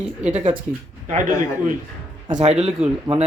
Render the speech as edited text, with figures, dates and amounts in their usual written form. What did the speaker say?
এটা কাজ কি? Hydraulic wheel. আচ্ছা, হাইড্রোলিক হুইল মানে।